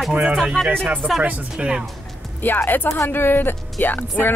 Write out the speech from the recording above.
Toyota, you guys have the prices big. Yeah, it's 100. Yeah, we're